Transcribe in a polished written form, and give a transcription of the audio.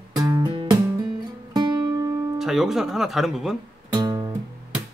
자, 여기서 하나 다른 부분.